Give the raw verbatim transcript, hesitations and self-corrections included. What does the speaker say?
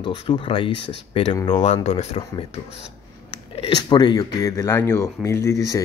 Sus raíces, pero innovando nuestros métodos. Es por ello que desde el año dos mil dieciséis.